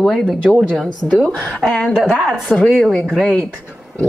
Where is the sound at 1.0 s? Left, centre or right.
Left.